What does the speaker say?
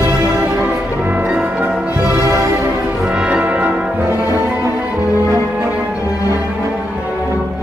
(no speech)